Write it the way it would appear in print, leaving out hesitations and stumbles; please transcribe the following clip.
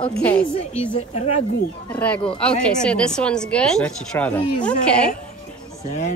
Okay. This is ragu. Ragu. Okay, so this one's good. Let you try that. Is, Okay.